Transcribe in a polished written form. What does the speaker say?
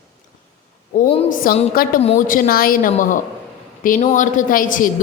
ઓમ સંકટ મોચનાય નમઃ, તેનો અર્થ થાય છે.